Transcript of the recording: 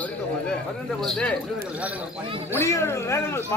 வருகின்ற போது முனிவர்கள் வேதங்கள்.